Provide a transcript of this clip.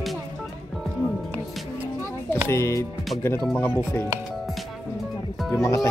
Kasi pag ganitong mga buffet, yung mga